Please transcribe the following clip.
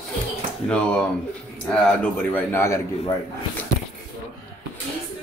You know, nobody right now. I gotta get right.